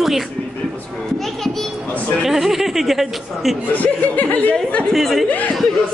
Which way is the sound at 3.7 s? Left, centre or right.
Left.